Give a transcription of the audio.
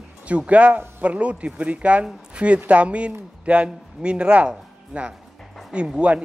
Juga perlu diberikan vitamin dan mineral. Nah, imbuhan.